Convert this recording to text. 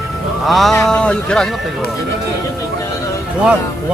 아, 이거 계란 아닌갑다, 이거. 고환.